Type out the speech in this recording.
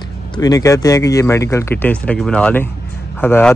तो इन्हें कहते हैं कि ये मेडिकल किटें इस तरह की बना लें। हदायत।